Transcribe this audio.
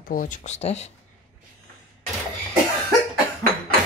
Полочку ставь.